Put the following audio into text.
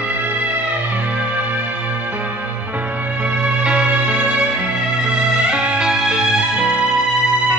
(no speech)